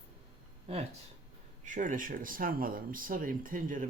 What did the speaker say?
Evet. Şöyle şöyle sarmalarımı sarayım tencere.